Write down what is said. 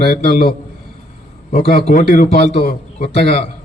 ప్రయత్నంలో 1 కోటి రూపాయలతో కొత్తగా